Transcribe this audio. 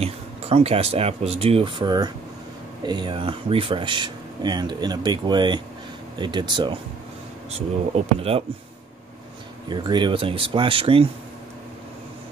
Chromecast app was due for a refresh, and in a big way they did so. So we'll open it up. You're greeted with a splash screen.